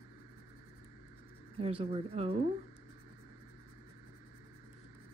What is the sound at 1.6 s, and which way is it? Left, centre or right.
Speech, centre.